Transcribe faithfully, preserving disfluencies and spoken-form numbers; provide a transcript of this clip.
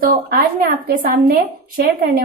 तो आज मैं आपके सामने शेयर करने।